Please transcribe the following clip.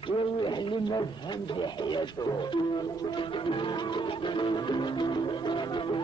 يا اللي ما فهم في حياته.